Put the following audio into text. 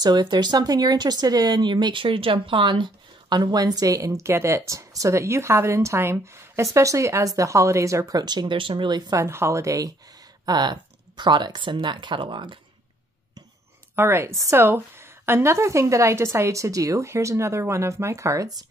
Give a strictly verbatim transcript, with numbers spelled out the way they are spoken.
So if there's something you're interested in, you make sure to jump on on Wednesday and get it so that you have it in time, especially as the holidays are approaching. There's some really fun holiday uh, products in that catalog. All right, so another thing that I decided to do, here's another one of my cards.